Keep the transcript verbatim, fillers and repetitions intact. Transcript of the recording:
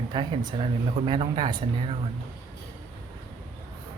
ถ้าเห็นฉันแบบนี้คุณแม่ต้องด่าฉันแน่นอน